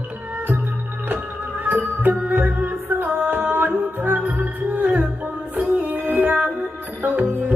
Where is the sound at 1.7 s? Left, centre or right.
Right.